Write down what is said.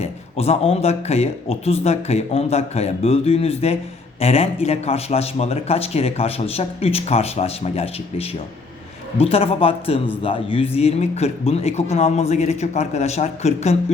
O zaman 10 dakikayı, 30 dakikayı 10 dakikaya böldüğünüzde Eren ile karşılaşmaları kaç kere karşılaşacak? 3 karşılaşma gerçekleşiyor. Bu tarafa baktığınızda 120 40, bunun ekokunu almanıza gerek yok arkadaşlar. 40'ın